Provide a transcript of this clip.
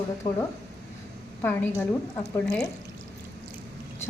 थोडं थोडं पाणी घालून आपण हे.